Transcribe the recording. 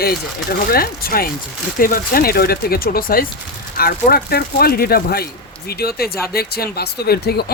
এই যে এটা হবে 6 ইঞ্চি, দেখতেই পাচ্ছেন এটা ওইটার থেকে ছোট সাইজ। আর প্রোডাক্টের কোয়ালিটিটা ভাই ভিডিওতে যা দেখছেন বাস্তবের থেকে।